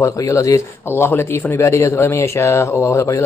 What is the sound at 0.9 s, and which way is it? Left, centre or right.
Speech, left.